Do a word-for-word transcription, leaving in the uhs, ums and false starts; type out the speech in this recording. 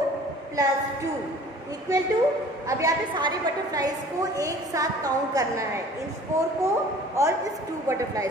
Plus two equal to, अब यहाँ पे सारे बटरफ्लाइज को एक साथ काउंट करना है, इन फोर को और इस टू बटरफ्लाइज।